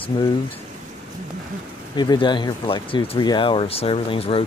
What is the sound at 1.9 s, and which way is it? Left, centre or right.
Speech, centre.